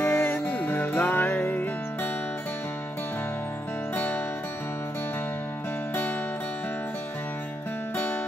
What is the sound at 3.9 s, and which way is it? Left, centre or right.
Music, left.